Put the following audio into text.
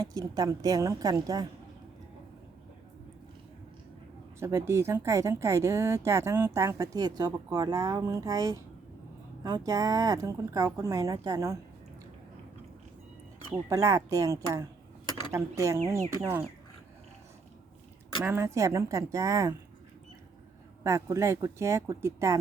กินตำแตงนำกันจ้า สวัสดีทั้งใกล้ทั้งไกลเด้อจ้าทั้งต่างประเทศสปป.ลาวเมืองไทย เอาจ้าทั้งคนเก่าคนใหม่เนาะจ้าเนาะ ปูปลาร้าแตงจ้า ตำแตงนี่พี่น้อง มามาแซ่บนำกันจ้า ฝากกดไลค์กดแชร์กดติดตาม